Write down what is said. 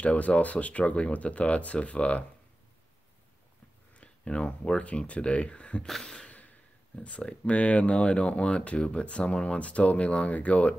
I was also struggling with the thoughts of, working today. It's like, man, no, I don't want to. But someone once told me long ago, it